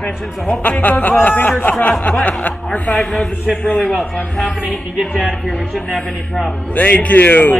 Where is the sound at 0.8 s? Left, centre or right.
Left.